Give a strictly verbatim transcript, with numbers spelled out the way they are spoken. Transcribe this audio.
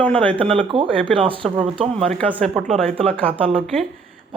ఉన్న రైతన్నలకు ఏపీ రాష్ట్ర ప్రభుత్వం మరి కాసేపట్లో రైతుల ఖాతాల్లోకి.